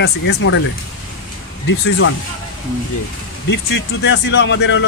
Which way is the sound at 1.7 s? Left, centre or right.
Left.